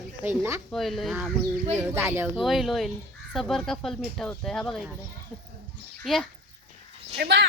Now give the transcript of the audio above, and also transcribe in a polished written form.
होईल ना? होईल होईल. हा, मग वेळ झाल्यावर घेऊ. होईल होईल. सबर का फल मिठा होत आहे. हा बघा इकडे ये.